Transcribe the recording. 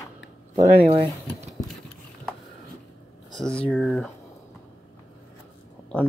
But anyway, this is your